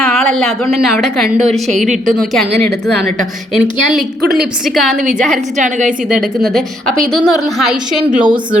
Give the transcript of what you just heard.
ആളല്ല, അതുകൊണ്ട് തന്നെ അവിടെ കണ്ട് ഒരു ഷെയ്ഡ് ഇട്ട് നോക്കി അങ്ങനെ എടുത്തതാണ് കേട്ടോ. ഞാൻ ലിക്വിഡ് ലിപ്സ്റ്റിക് ആണെന്ന് വിചാരിച്ചിട്ടാണ് ഗൈസ് ഇതെടുക്കുന്നത്. അപ്പോൾ ഇതെന്ന് പറഞ്ഞാൽ ഹൈ ഷൈൻ ഗ്ലോസ്.